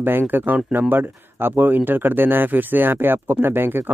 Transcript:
Bank account number आपको inter कर देना है। फिर से यहाँ पे आपको अपना बैंक अकाउंट।